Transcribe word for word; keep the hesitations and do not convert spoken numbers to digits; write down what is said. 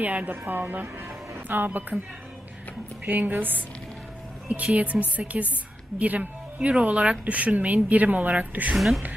Yerde pahalı. Aa bakın. Pringles iki yetmiş sekiz birim. Euro olarak düşünmeyin, birim olarak düşünün.